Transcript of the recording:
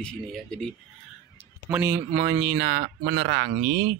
Di sini ya. Jadi menerangi.